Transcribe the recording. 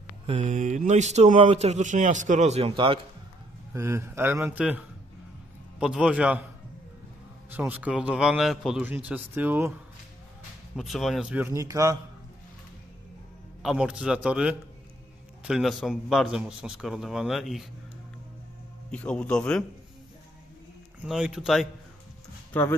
No i z tyłu mamy też do czynienia z korozją, tak? Elementy podwozia są skorodowane, podłużnice z tyłu, mocowania zbiornika, amortyzatory tylne są bardzo mocno skorodowane, ich obudowy. No i tutaj prawy.